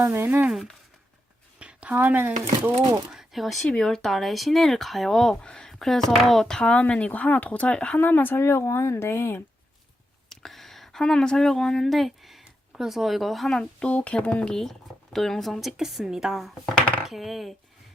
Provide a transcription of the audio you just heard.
다음에는 또 제가 12월 달에 시내를 가요. 그래서 다음에는 이거 하나만 사려고 하는데, 그래서 이거 하나 또 개봉기 또 영상 찍겠습니다. 이렇게.